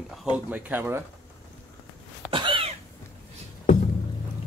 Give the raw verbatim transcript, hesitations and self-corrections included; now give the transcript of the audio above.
Hold my camera.